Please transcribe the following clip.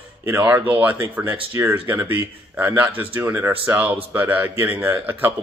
You know, our goal, I think, for next year is going to be not just doing it ourselves, but getting a couple